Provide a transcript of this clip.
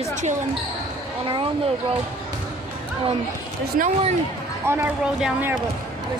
Just chilling on our own little row. There's no one on our row down there, but there's